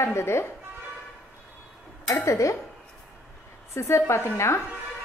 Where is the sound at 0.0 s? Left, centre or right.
Left.